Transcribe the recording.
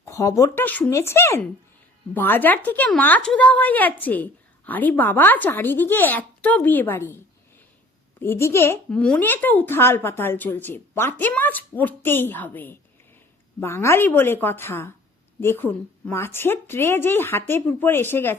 খবরটা শুনেছেন? বাজার থেকে মাছ উধাও হয়ে যাচ্ছে। আরে বাবা, চারিদিকে এত বিয়ে বাড়ি, এদিকে মনে তো উথাল পাতাল চলছে, পাতে মাছ পড়তেই হবে, বাঙালি বলে কথা। দেখুন, মাছের ট্রে যেই হাতের উপর এসে গেছে।